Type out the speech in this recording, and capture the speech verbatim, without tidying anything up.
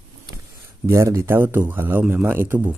Biar ditahu tuh kalau memang itu bukan.